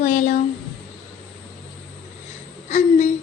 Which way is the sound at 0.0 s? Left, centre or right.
Left.